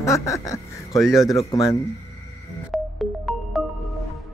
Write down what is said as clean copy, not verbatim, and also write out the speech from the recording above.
걸려들었구만.